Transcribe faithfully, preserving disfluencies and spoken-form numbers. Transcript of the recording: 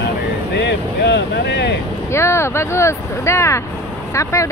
Sip, yo, mari. Yo, bagus. Udah. Sampai udah.